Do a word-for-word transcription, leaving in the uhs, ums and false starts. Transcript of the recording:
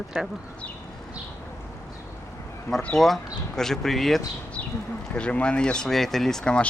Треба. Марко, кажи привіт. Кажи, в мене є своя італійська машина.